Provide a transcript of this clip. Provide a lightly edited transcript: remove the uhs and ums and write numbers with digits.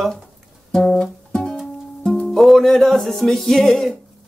Ohne dass es mich je.